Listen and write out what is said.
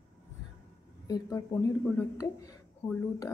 এরপর পনিরগুলোতে হলুদ।